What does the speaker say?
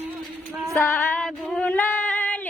सगुनले।